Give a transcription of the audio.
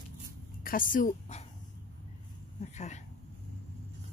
คาสุ นะคะ